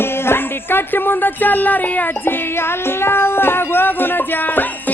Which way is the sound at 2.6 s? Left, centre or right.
Left.